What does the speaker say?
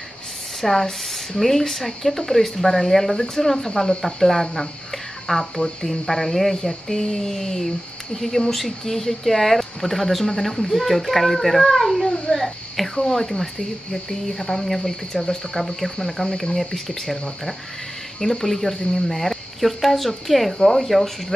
Σας μίλησα και το πρωί στην παραλία, αλλά δεν ξέρω αν θα βάλω τα πλάνα από την παραλία, γιατί είχε και μουσική, είχε και αέρα. Οπότε φανταζόμαι δεν έχουν βγει και ό,τι καλύτερο. Έχω ετοιμαστεί γιατί θα πάμε μια βολτίτσα εδώ στο κάμπο και έχουμε να κάνουμε και μια επίσκεψη αργότερα. Είναι πολύ γιορτινή μέρα. Γιορτάζω και εγώ για όσους